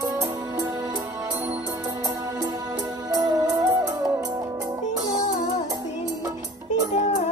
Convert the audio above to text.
(no speech)